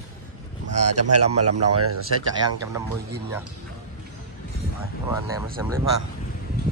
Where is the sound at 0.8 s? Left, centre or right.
Right.